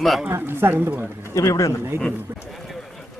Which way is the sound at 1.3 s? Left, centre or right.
Left.